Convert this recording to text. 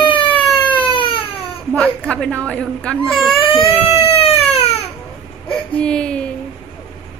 ভাত খাবে না অয়ন, কান্না করছে।